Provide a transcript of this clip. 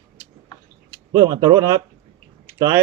เพิ่มอรรถรสนะครับ ใช้